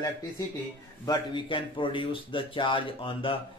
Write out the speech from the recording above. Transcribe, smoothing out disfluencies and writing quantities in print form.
Electricity, but we can produce the charge on the